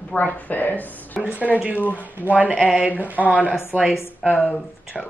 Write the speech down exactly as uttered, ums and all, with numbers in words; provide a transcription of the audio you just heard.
Breakfast. I'm just gonna do one egg on a slice of toast.